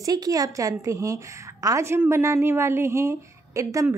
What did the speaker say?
जैसे कि आप जानते हैं, आज हम बनाने वाले हैं एकदम।